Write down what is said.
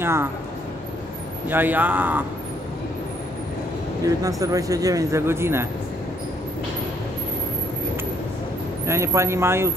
Ja. 19:29 za godzinę. Ja nie pani Maju.